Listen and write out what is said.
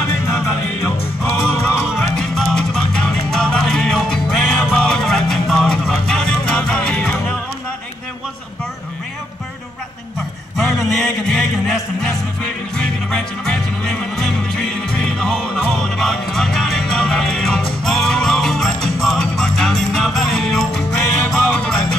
In the valley, oh, oh, oh, rattling bog, bog down in the valley, oh, rare bog, rattling bog, bog down in the valley, oh. Now on that egg there was a bird, a rare bird, a rattling bird. Bird and the egg and the egg and the nest and the nest and the twig and the twig and the branch and the branch and the limb and the limb and the tree and the tree and the hole and the hole and the bog and the bog down in the valley, oh, oh, oh, rattling bog, bog down in the valley, oh, rare bog, rattling.